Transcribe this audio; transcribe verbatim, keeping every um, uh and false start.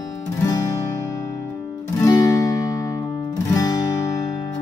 (no speech)